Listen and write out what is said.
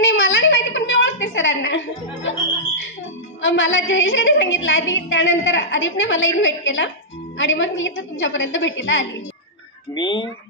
नाही, मला नाही माहिती, पण मी ओळखते सरांना. मला जयेशने सांगितलं आधी, त्यानंतर आरिफने मला इन्व्हाइट केला आणि मग मी इथं तुमच्यापर्यंत भेटीला आली. मी.